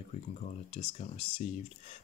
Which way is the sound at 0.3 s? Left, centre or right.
Left.